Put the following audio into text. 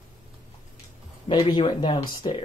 Maybe he went downstairs.